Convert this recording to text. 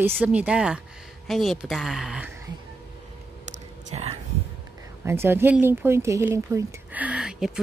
있습니다. 아이고 예쁘다. 자, 완전 힐링 포인트에 힐링 포인트. 예쁘.